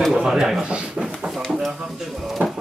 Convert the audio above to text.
3000ありました。